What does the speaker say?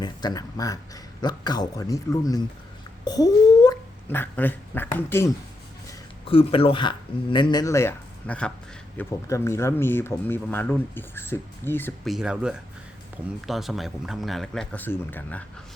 เนี่ยจะหนักมาก แล้วเก่ากว่านี้รุ่นหนึ่งโคตรหนักเลย หนักจริง ๆ คือเป็นโลหะเน้นๆเลยอะนะครับ เดี๋ยวผมจะมีแล้วมีผมมีประมาณรุ่นอีก10-20 ปีแล้วด้วย ผมตอนสมัยผมทำงานแรก ๆ ก็ซื้อเหมือนกันนะ